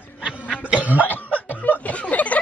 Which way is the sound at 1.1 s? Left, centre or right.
Left.